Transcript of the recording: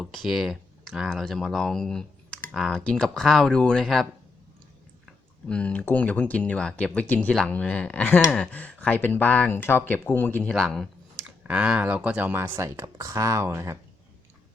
เค เราจะมาลอง กินกับข้าวดูนะครับ กุ้งอย่าเพิ่งกินดีกว่า เก็บไว้กินทีหลังนะฮะ ใครเป็นบ้างชอบเก็บกุ้งมากินทีหลัง เราก็จะเอามาใส่กับข้าวนะครับ